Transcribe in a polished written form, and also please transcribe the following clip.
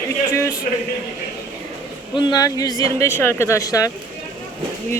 300. Bunlar 125 arkadaşlar.